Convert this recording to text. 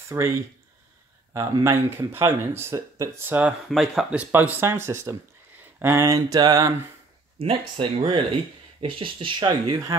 Three main components that make up this Bose sound system. And next thing really is just to show you how